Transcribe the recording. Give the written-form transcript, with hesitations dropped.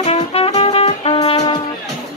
(no speech)